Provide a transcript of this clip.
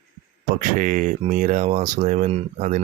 പക്ഷേ മീര വാസുദേവൻ അതിന്.